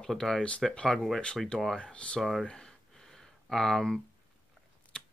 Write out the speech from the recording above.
Of days, that plug will actually die. So